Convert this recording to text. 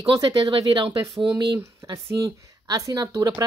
E com certeza vai virar um perfume, assim, assinatura pra